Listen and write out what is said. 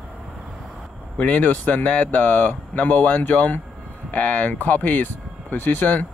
We need to select the number 1 drone and copy its position.